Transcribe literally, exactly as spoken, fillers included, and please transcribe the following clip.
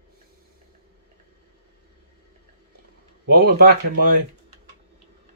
While we're back in my